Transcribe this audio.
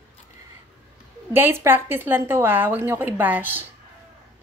Guys, practice lang to ah. Huwag niyo ko i-bash.